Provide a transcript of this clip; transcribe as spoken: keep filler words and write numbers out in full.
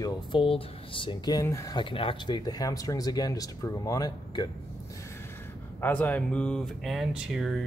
Fold, sink in. I can activate the hamstrings again just to prove I'm on it. Good. As I move anterior,